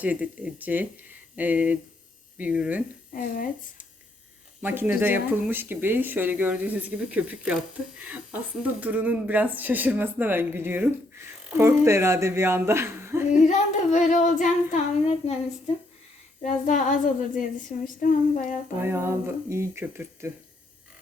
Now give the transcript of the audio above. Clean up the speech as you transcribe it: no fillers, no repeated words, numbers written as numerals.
Edici bir ürün. Evet. Makinede güzel. yapılmış gibi şöyle gördüğünüz gibi köpük yaptı. Aslında Duru'nun biraz şaşırmasına ben gülüyorum. Korktu herhalde bir anda. Bir anda böyle olacağını tahmin etmemiştim. Biraz daha az olur diye düşünmüştüm ama bayağı fazla oldu. Bayağı iyi köpürttü.